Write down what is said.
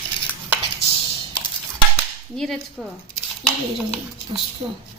ನೀರು ಹಚ್ಕೋ. ಇರು, ಇರು, ಅಷ್ಟು.